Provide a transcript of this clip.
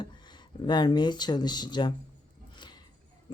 vermeye çalışacağım.